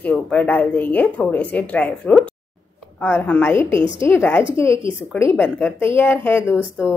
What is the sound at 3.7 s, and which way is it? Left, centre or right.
Speech, right.